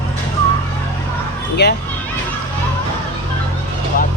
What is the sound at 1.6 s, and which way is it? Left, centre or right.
Speech, left.